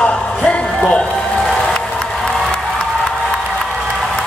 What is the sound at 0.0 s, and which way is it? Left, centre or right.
Music, left.